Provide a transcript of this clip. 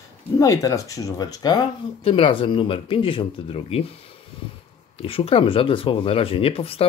No i teraz krzyżóweczka, tym razem numer 52. I szukamy, żadne słowo na razie nie powstało.